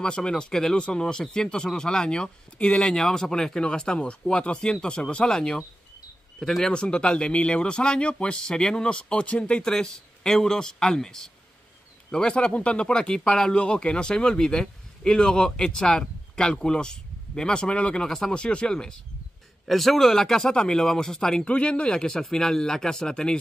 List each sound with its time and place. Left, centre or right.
0.0 s speech: centre
0.7 s speech: left
2.8 s speech: centre
6.4 s speech: centre
6.7 s speech: left
9.6 s speech: centre
18.0 s speech: centre
18.3 s speech: left
19.7 s speech: centre
21.5 s speech: left